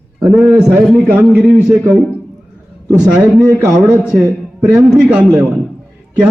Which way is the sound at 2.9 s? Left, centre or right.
Centre.